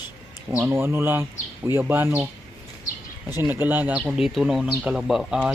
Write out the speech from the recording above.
Kung ano-ano lang, guyabano. Kasi nag-alaga ako dito noon ng kalabaw.